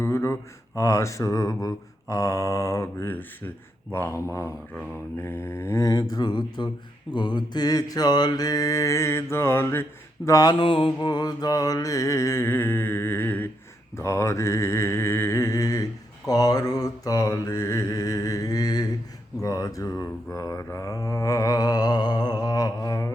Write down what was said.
আসব আবেশে বামারণে দ্রুত গতি চলে দলে দানব দলে ধরে করতলে গজগরা।